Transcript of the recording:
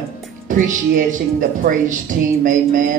Appreciating the praise team, amen.